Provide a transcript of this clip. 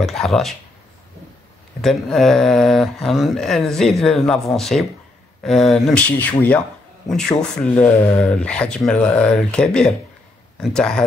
الحراش. إذا نزيد نافونسيو، نمشي شوية ونشوف الحجم الكبير نتاع.